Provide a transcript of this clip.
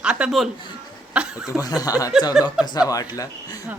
आता बोल. तर तुम्हाला आजचा ब्लॉग कसा वाटला?